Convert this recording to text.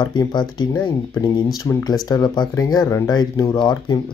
RPM பார்த்துட்டிங்கன்னா இப்போ நீங்கள் இன்ஸ்ட்ருமெண்ட் கிளஸ்டரில் பார்க்குறீங்க 2100 ஆர்பிஎம்.